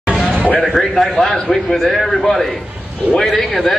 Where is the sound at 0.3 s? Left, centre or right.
Right.